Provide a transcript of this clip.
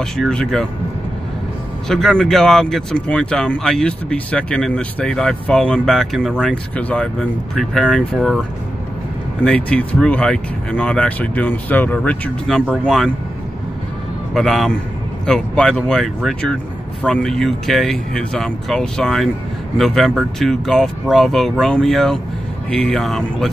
Years ago. So I'm going to go out and get some points. I used to be second in the state. I've fallen back in the ranks because I've been preparing for an AT through hike and not actually doing SOTA. Richard's number one. But oh, by the way, Richard from the UK, his call sign November 2 Golf Bravo Romeo. He